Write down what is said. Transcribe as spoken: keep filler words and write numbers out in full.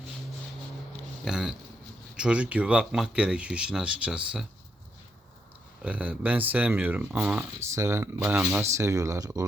Yani çocuk gibi bakmak gerekiyor işin açıkçası. Ee, ben sevmiyorum ama seven bayanlar seviyorlar.